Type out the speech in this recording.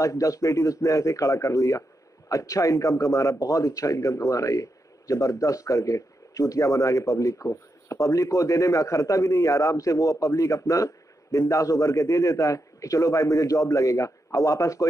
10 पेटी तो उसने ऐसे खड़ा कर लिया। अच्छा इनकम कमा रहा, बहुत अच्छा इनकम कमा रहा है ये, जबरदस्त करके चूतिया बना के पब्लिक को। पब्लिक को देने में अखरता भी नहीं, आराम से वो पब्लिक अपना बिंदास होकर के दे देता है कि चलो भाई मुझे जॉब लगेगा। अब वापस कोई।